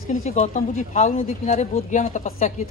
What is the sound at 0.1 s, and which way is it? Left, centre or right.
Speech, left.